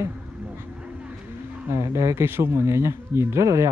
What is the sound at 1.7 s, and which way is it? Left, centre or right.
Speech, right.